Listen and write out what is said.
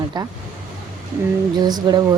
Juice కూడా.